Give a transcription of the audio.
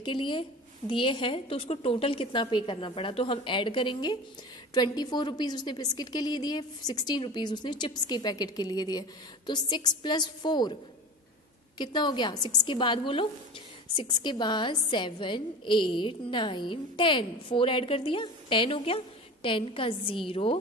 के लिए दिए हैं, तो उसको टोटल कितना पे करना पड़ा, तो हम ऐड करेंगे। 24 रुपीज़ उसने बिस्किट के लिए दिए, 16 रुपीज़ उसने चिप्स के पैकेट के लिए दिए, तो 6 प्लस 4 कितना हो गया? 6 के बाद बोलो, 6 के बाद 7 8 9 10, 4 ऐड कर दिया, 10 हो गया। 10 का 0।